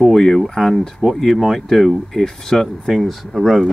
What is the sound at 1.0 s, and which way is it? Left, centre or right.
Speech, centre.